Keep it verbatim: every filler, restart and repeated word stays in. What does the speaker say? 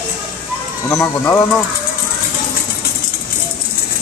Una mangonada, ¿no?